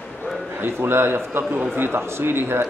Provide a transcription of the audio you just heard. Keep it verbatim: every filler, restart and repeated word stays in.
حيث لا يفتقر في تحصيلها.